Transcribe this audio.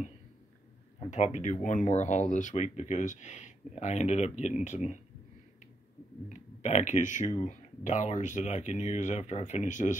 I'll probably do one more haul this week because I ended up getting some back issue dollars that I can use after I finish this.